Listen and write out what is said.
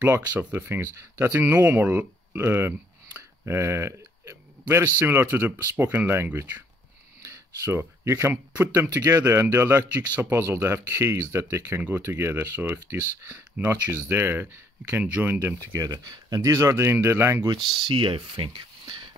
blocks of the things that in normal, very similar to the spoken language. So you can put them together and they're like jigsaw puzzle. They have keys that they can go together. So if this notch is there, you can join them together. And these are in the language C, I think.